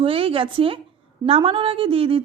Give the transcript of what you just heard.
হয়েই গেছে। নামানোর আগে দিয়ে দিচ্ছি।